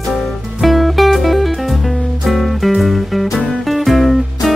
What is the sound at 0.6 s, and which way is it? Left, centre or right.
Music, centre.